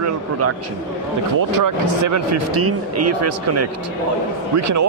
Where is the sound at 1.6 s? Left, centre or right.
Right.